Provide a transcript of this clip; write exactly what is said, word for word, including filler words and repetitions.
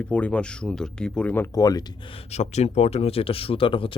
পরিমাণ সুন্দর, কি পরিমাণ কোয়ালিটি। সবচেয়ে ইম্পর্টেন্ট হচ্ছে এটা সুতাটা হচ্ছে।